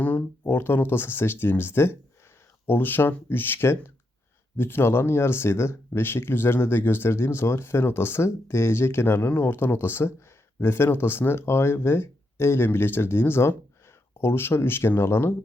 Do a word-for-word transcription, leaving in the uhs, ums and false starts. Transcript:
Orta noktası seçtiğimizde oluşan üçgen bütün alanın yarısıydı. Ve şekil üzerinde de gösterdiğimiz zaman F noktası D C kenarının orta noktası ve F noktasını A ve E ile birleştirdiğimiz zaman oluşan üçgenin alanı.